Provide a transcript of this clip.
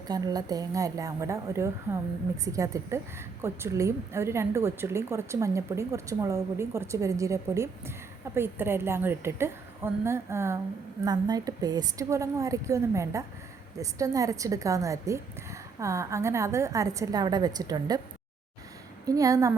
ക്കാനുള്ള തേങ്ങ എല്ലാം കൂടെ ഒരു മിക്സിക്കകത്തിട്ട് കൊച്ചുള്ളിയും ഒരു 2 കൊച്ചുള്ളിയും കുറച്ച് മഞ്ഞൾപ്പൊടിയും കുറച്ച് മുളക് പൊടിയും കുറച്ച് പെരുംജീരകപ്പൊടിയും അപ്പോൾ ഇത്രയെല്ലാം കൂടി ഇട്ടിട്ട് ഒന്ന് നന്നായിട്ട് പേസ്റ്റ് പോലങ്ങും അരയ്ക്കുകയൊന്നും വേണ്ട, ജസ്റ്റ് ഒന്ന് അരച്ചെടുക്കാമെന്ന് കരുതി. അങ്ങനെ അത് അരച്ചെല്ലാം അവിടെ വെച്ചിട്ടുണ്ട്. ഇനി അത്.